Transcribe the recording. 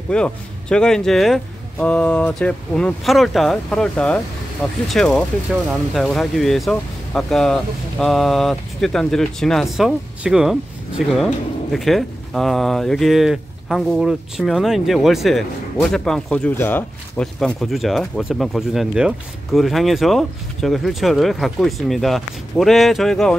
고요. 제가 이제 제 오늘 8월달 휠체어 나눔 사역을 하기 위해서 아까 주택단지를 지나서 지금 이렇게 여기 한국으로 치면은 이제 월세방 거주자인데요. 그거를 향해서 저희가 휠체어를 갖고 있습니다. 올해 저희가